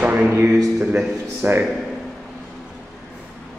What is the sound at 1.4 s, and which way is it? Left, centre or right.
Speech, right.